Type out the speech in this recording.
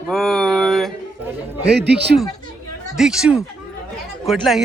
ಬಾಯ್. ಹೇ ದೀಕ್ಷು, ದೀಕ್ಷು ಕೊಡ್ಲಾ?